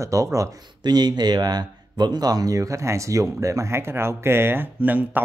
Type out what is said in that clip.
Là tốt rồi. Tuy nhiên thì vẫn còn nhiều khách hàng sử dụng để mà hát karaoke á, nâng tông.